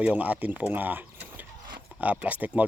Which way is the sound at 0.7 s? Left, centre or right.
Right.